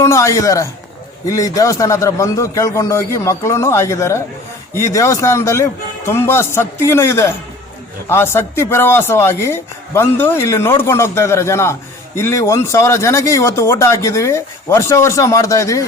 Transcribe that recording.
ಆಗಿದ್ದಾರೆ. ಇಲ್ಲಿ ದೇವಸ್ಥಾನ ಹತ್ರ ಬಂದು ಕೇಳ್ಕೊಂಡು ಹೋಗಿ ಮಕ್ಕಳು ಆಗಿದ್ದಾರೆ. ಈ ದೇವಸ್ಥಾನದಲ್ಲಿ ತುಂಬ ಶಕ್ತಿಯೂ ಇದೆ. ಆ ಶಕ್ತಿ ಪರವಾಸವಾಗಿ ಬಂದು ಇಲ್ಲಿ ನೋಡ್ಕೊಂಡು ಹೋಗ್ತಾ ಇದ್ದಾರೆ ಜನ. ಇಲ್ಲಿ 1000 ಜನಕ್ಕೆ ಇವತ್ತು ಊಟ ಹಾಕಿದ್ದೀವಿ. ವರ್ಷ ವರ್ಷ ಮಾಡ್ತಾ ಇದೀವಿ.